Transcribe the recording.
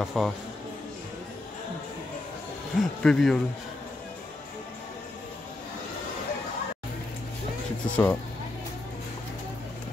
Half off. Baby Yoda. Check this out.